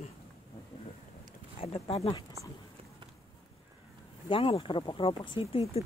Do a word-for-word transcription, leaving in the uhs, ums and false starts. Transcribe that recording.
Ada tanah di sini. Janganlah keropok-keropok situ itu.